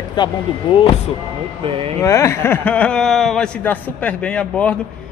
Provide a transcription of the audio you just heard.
Tá bom do bolso. Muito bem. Não é? Vai se dar super bem a bordo.